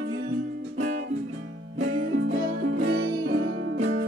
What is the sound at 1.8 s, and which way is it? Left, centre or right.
Music, right.